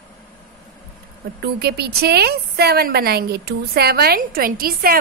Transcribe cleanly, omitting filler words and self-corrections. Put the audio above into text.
और 2 के पीछे 7 बनाएंगे, 2 7 27।